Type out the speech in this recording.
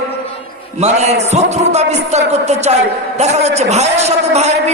মানে শত্রুতা বিস্তার করতে চায়। দেখা যাচ্ছে ভাইয়ের সাথে ভাইয়ের।